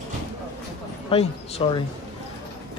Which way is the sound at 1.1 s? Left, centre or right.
Centre.